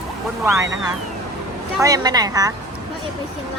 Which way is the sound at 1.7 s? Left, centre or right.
Centre.